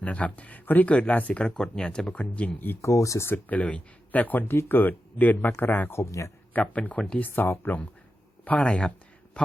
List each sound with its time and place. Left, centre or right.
0.0 s speech: left
2.8 s speech: left
3.2 s speech: left
6.1 s speech: left
6.5 s speech: left
7.2 s speech: left
8.4 s speech: centre